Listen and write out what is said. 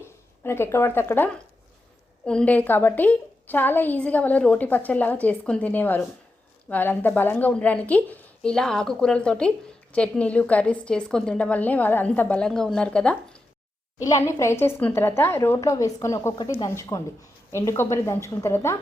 మనకి ఎక్కడ పడితే అక్కడ ఉండేవి కాబట్టి చాలా ఈజీగా వాళ్ళు రోటి పచ్చడిలాగా చేసుకుని తినేవారు. వాళ్ళంత బలంగా ఉండడానికి ఇలా ఆకుకూరలతోటి చట్నీలు, కర్రీస్ చేసుకొని తినడం వల్లనే వాళ్ళు అంత బలంగా ఉన్నారు కదా. ఇలా అన్నీ ఫ్రై చేసుకున్న తర్వాత రోట్లో వేసుకొని ఒక్కొక్కటి దంచుకోండి. ఎండు కొబ్బరి దంచుకున్న తర్వాత.